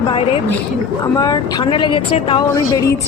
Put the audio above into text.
বাইরে আমার ঠান্ডা লেগেছে, তাও আমি বেরিয়েছি।